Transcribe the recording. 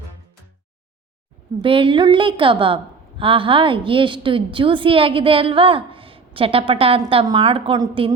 ಬೆಳ್ಳುಳ್ಳಿ ಕಬಾಬ್. ಆಹಾ, ಎಷ್ಟು ಜ್ಯೂಸಿಯಾಗಿದೆ ಅಲ್ವಾ? ಚಟಪಟ ಅಂತ ಮಾಡ್ಕೊಂಡು.